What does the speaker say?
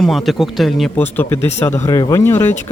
Мати коктейльні по 150 гривень, редька.